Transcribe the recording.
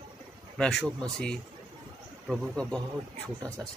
मैं अशोक मसीह, प्रभु का बहुत छोटा सा।